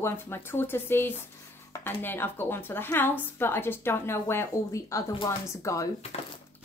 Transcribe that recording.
One for my tortoises, and then I've got one for the house, but I just don't know where all the other ones go.